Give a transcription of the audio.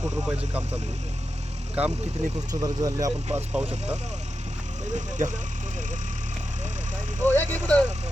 कोटी रुपयाचे काम चालू आहे. काम किती निकृष्ट दर्जा झाले आपण पाच पाहू शकता. या.